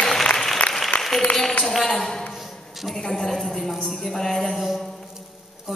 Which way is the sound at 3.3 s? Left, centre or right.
Centre.